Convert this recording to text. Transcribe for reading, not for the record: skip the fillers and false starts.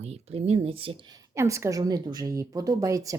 Моїй племінниці, я вам скажу, не дуже їй подобається.